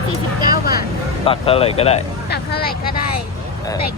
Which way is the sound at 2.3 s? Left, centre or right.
Left.